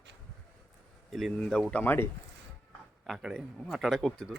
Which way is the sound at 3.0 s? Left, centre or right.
Centre.